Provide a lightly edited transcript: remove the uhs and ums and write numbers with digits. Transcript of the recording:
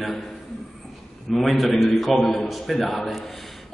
Nel momento del ricovero in ospedale.